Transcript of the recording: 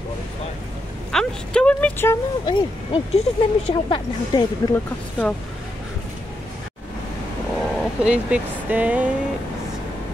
I'm doing my channel. Hey, well, just let me shout that now, David, middle of Costco. Oh, look at these big steaks.